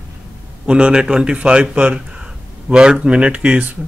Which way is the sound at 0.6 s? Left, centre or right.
Centre.